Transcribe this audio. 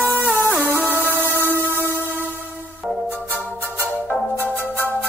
(no speech)